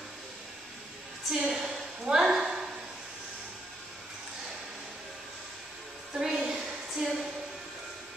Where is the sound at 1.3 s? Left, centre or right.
Centre.